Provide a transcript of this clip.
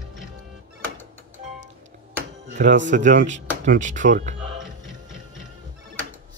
Трябва да седя на четворка.